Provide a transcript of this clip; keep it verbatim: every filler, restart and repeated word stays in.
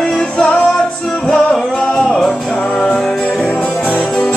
Thoughts of her are kind.